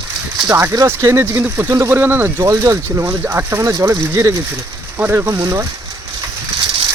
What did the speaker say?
একটু আখের রস খেয়ে নিয়েছি, কিন্তু প্রচণ্ড পরিমাণে না জল জল ছিল, মানে আখটা মানে জলে ভিজিয়ে রেখেছিল, আমার এরকম মনে হয়।